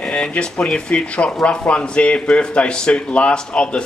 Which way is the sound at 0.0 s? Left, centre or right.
Centre.